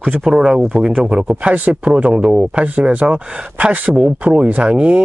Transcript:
90%라고 보긴 좀 그렇고 80% 정도, 80에서 85% 이상이